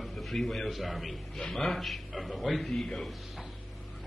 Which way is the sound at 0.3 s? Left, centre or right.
Centre.